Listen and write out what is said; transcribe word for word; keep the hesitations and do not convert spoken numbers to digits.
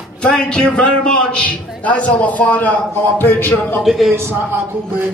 Thank you very much. That's our father, our patron of the Esan Akugbe.